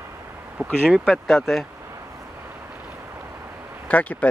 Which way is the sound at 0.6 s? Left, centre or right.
Right.